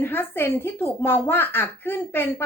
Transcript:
ฮัสเซนที่ถูกมองว่าอาจขึ้นเป็น